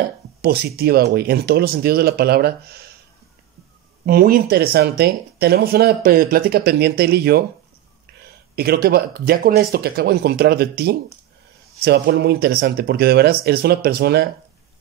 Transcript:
Positiva, güey, en todos los sentidos de la palabra. Muy interesante. Tenemos una plática pendiente él y yo. Y creo que ya con esto que acabo de encontrar de ti, se va a poner muy interesante. Porque de veras eres una persona.